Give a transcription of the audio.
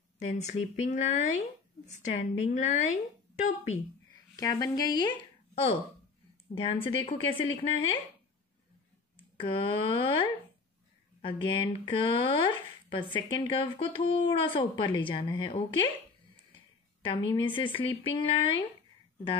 Then sleeping line, standing line, टोपी। क्या बन गया ये? अ। ध्यान से देखो कैसे लिखना है। Curve, again curve, पर सेकेंड कर्व को थोड़ा सा ऊपर ले जाना है। ओके, टमी में से स्लीपिंग लाइन,